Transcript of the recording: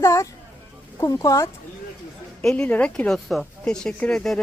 Kadar kumkuat 50 lira kilosu. Teşekkür ederim.